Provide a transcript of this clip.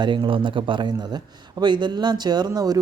കാര്യങ്ങളും എന്നൊക്കെ പറയുന്നത്. അപ്പോൾ ഇതെല്ലാം ചേർന്ന ഒരു